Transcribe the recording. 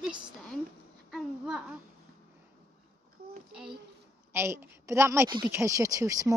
This thing and that. 8. 8. But that might be because you're too small.